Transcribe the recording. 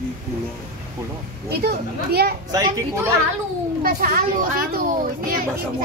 Kulo. Kulo. Itu dia kan itu Saiki kulo. Halus. Bahasa halus itu. Dia Bahasa.